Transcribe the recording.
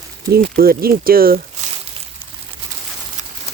ยิ่งเปิดยิ่งเจอ